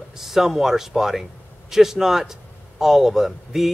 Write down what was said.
some water spotting, just not all of them. The